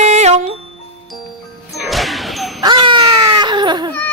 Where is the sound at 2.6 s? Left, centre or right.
Centre.